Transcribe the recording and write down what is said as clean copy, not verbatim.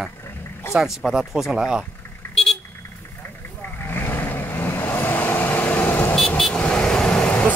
暂时把它拖上来啊。不。